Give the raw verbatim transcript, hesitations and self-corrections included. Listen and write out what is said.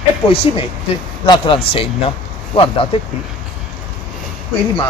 E poi si mette la transenna. Guardate qui, qui rimane.